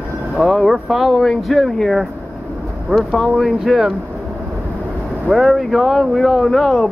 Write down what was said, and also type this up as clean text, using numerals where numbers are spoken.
Oh, we're following Jim here. We're following Jim. Where are we going? We don't know.